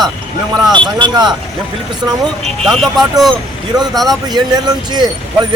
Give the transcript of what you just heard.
మేము మన సంఘంగా మేము పిలిపిస్తున్నాము. దాంతోపాటు ఈరోజు దాదాపు 7 నెలల నుంచి వాళ్ళు.